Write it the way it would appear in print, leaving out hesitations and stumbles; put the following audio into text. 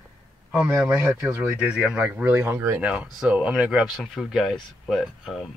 Oh man, my head feels really dizzy. I'm like really hungry right now. So I'm gonna grab some food, guys. But